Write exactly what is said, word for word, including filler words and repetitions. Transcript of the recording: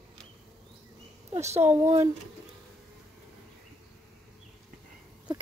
I saw one. Look.